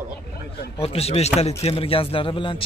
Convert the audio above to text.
65 talik temir gazlari bilan.